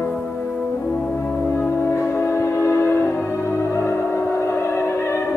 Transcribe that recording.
(no speech)